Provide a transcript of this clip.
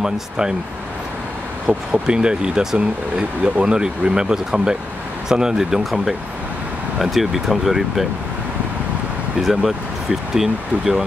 Months time, hoping that he doesn't, the owner remembers to come back. Sometimes they don't come back until it becomes very bad. December 15, 20.